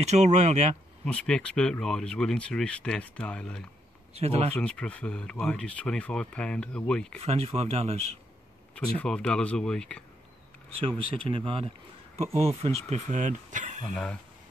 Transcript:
It's all real, yeah? Must be expert riders willing to risk death daily. So the last Orphans preferred. Wages £25 a week. $25. $25 a week. Silver City, Nevada. But orphans preferred. I know.